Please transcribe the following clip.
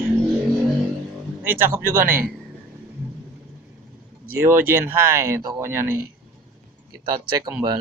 Ini cakep juga nih. Geo Jinhai tokonya nih. Kita cek kembali.